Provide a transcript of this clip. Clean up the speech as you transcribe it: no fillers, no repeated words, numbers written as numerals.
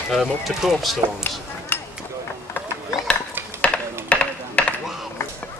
Up to Copestones.